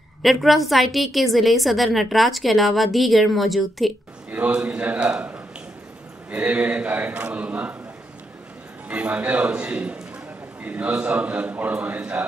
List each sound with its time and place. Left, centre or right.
0.2 s a woman's voice: centre
4.3 s a sound: right
4.6 s a man's voice: right
8.8 s a man's voice: right